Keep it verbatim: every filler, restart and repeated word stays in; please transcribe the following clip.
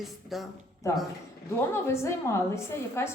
Да. Так. Да. Дома ви займалися, якась